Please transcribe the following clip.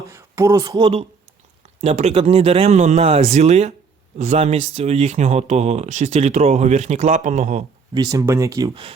По розходу, наприклад, недаремно на зіли замість їхнього того 6-літрового верхньоклапаного 8 баняків.